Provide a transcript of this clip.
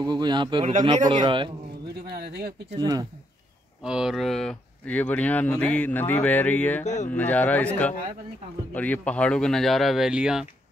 लोगों को यहाँ पे रुकना पड़ रहा है ना। और ये बढ़िया नदी बह रही है, नज़ारा इसका, और ये पहाड़ों का नज़ारा, वैलियाँ।